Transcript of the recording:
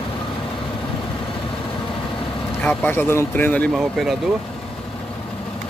Rapaz tá dando um treino ali, mas o operador.